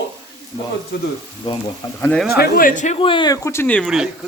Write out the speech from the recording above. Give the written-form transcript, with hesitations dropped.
한번 저도 너 한번 관장님은 최고의 코치님 우리.